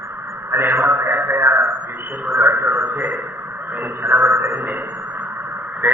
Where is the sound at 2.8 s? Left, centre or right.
Right.